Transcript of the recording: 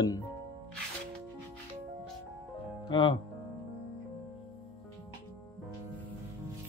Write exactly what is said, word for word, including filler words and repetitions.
Oh.